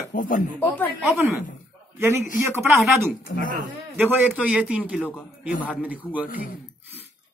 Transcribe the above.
Open. Open में, यानी ये कपड़ा हटा दूं। देखो एक तो ये 3 किलो का, ये बाद में दिखूंगा, ठीक है।